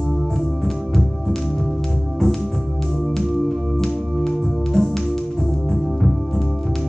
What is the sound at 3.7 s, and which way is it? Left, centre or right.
Music, centre.